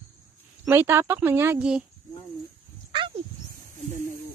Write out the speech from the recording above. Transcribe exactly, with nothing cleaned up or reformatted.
May tapak manyagi. Ngani. Ay! Anda na.